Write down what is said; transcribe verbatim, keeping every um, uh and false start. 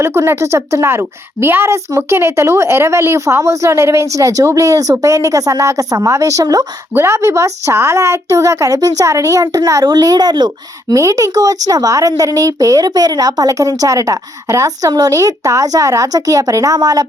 కోలుకున్నట్లు చెప్తున్నారు. బీఆర్ఎస్ ముఖ్య నేతలు ఎర్రవెల్లి ఫామ్ హౌస్ లో నిర్వహించిన జూబ్లీహిల్స్ ఉప ఎన్నిక సన్నాహక సమావేశంలో గులాబీ బాస్ చాలా యాక్టివ్గా కనిపించారని అంటున్నారు లీడర్లు. మీటింగ్కు వచ్చిన వారందరినీ పేరు పేరున పలకరించారట. రాష్ట్రంలోని తాజా రాజకీయ పరిణామాల.